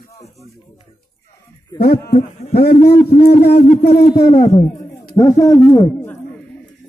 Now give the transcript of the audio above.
Tayyorgarlik Chinarga Azizbek polvon tayyorladi. Yashar yo'q.